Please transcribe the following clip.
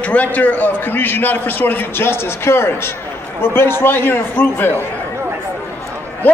Director of Communities United for Restorative Youth Justice, Courage. We're based right here in Fruitvale.